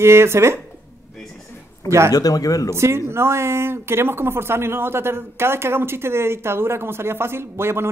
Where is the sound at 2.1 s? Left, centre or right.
Left.